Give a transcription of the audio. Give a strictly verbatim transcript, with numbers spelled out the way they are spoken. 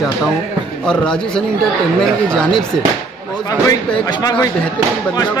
चाहता हूँ और राजू सनी इंटरटेनमेंट की जानिब से एक बेहतरीन बदलाव।